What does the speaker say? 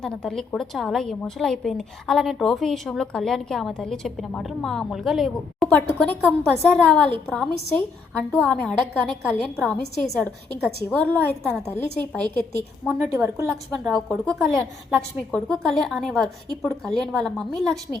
తన తల్లి కూడా చాలా ఎమోషనల్ అయిపోయింది. అలానే ట్రోఫీ విషయంలో కళ్యాణ్కి ఆమె తల్లి చెప్పిన మాటలు మామూలుగా లేవు. పట్టుకొని కంపల్సరీ రావాలి, ప్రామిస్ చేయి అంటూ ఆమె అడగగానే కళ్యాణ్ ప్రామిస్ చేశాడు. ఇంకా చివరిలో అయితే తన తల్లి చేయి పైకెత్తి, మొన్నటి వరకు లక్ష్మణ్ రావు కొడుకు కళ్యాణ్, లక్ష్మి కొడుకు కళ్యాణ్ అనేవారు. ఇప్పుడు కళ్యాణ్ వాళ్ళ మమ్మీ లక్ష్మి.